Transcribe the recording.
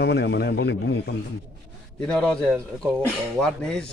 Mane bongni bumung tam tam. Tini oro je ward ni.